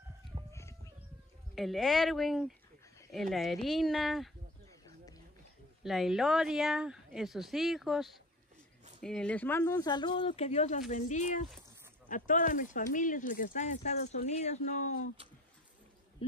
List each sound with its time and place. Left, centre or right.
0.5 s chicken: centre
1.5 s a woman's voice: centre
4.8 s a sound: centre
5.9 s a woman's voice: centre; by 15.0 s left
16.2 s speech: centre